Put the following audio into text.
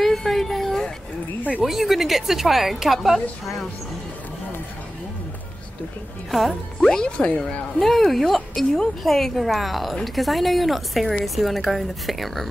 Right now. Wait, what are you gonna get to try on, Kappa? I'm just trying on something. I'm trying on. Stupid. Huh? Why are you playing around? No, you're playing around because I know you're not serious. You want to go in the fitting room.